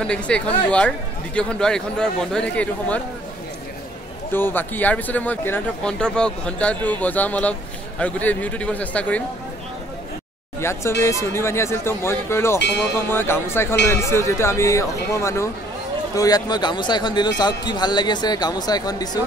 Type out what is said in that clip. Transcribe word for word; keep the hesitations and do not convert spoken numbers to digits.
দেখিছে এইখন দুৱাৰ, দ্বিতীয়খন দুৱাৰ, এইখন দুৱাৰ বন্ধ হৈ থাকে এইটো সময়ত। তো বাকী ইয়াৰ পিছতে মই কেদাৰনাথৰ ফ্ৰণ্টৰ পৰা ঘণ্টাটো বজাম অলপ আৰু গোটেই ভিউটো দিব চেষ্টা কৰিম। ইয়াত চবেই চুৰ্ণি বান্ধি আছিল, তো মই কি কৰিলোঁ, অসমৰ পৰা মই গামোচা এখন লৈ আনিছোঁ, যিহেতু আমি অসমৰ মানুহ। তো ইয়াত মই গামোচা এখন দিলোঁ, চাওক কি ভাল লাগি আছে, গামোচা এখন দিছোঁ।